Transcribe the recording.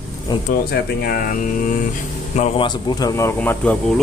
Untuk settingan 0,10 dan 0,20.